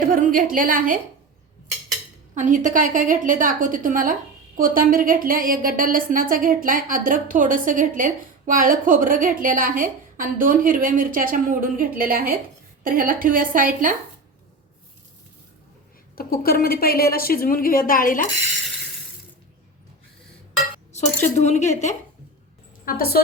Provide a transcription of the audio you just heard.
भरून घेतलेला आहे. आणि इथं काय काय घेतले दाखवते तुम्हाला. कोथिंबीर घेतल्या, एक गड्डा लसणाचा घेतलाय, अद्रक थोडंसं घेतले, वाळलं खोबरं घेतलेलं आहे आणि दोन हिरव्या मिरच्या अशा मोडून घेतलेल्या आहेत. तर ह्याला ठेवूया साईडला. तर कुकरमध्ये पहिले याला शिजवून घेऊया. डाळीला स्वच्छ धुवून घेते. आता स्वच्छ.